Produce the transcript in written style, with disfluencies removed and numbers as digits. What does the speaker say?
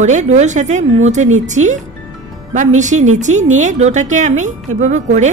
করে ডোয়ের সাথে মথে নিচ্ছি বা মিশিয়ে নিচ্ছি। নিয়ে ডোটাকে আমি এভাবে করে।